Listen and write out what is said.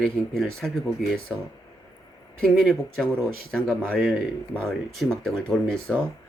형편을 살펴보기 위해서 평민의 복장으로 시장과 마을, 마을, 주막 등을 돌면서.